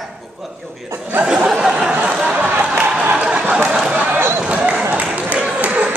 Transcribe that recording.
Will fuck your head up.